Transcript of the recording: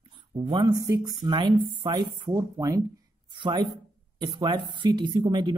16954.5 square feet, इसी को मैं